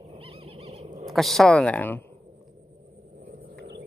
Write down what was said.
Kesel kan.